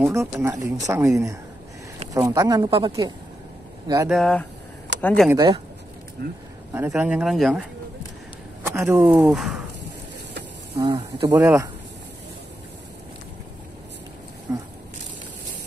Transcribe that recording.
Mulut kena lingsang ini. Sarung tangan lupa pakai. Nggak ada keranjang kita ya. Nggak ada keranjang-keranjang. Aduh. Nah, itu boleh lah. Nah.